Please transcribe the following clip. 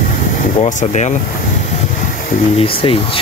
Gosta dela. E isso aí.